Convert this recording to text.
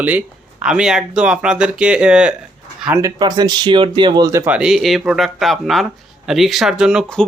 বলি, আমি একদম আপনাদেরকে 100% শিওর দিয়ে বলতে পারি, এই প্রোডাক্টটা আপনার রিক্সার জন্য খুব।